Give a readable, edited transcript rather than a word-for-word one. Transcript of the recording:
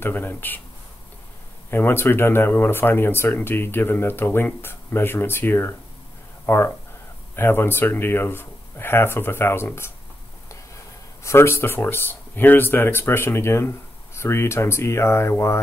Of an inch. And once we've done that, we want to find the uncertainty given that the length measurements here have uncertainty of half of a thousandth. First, the force. Here's that expression again, 3 times EIY.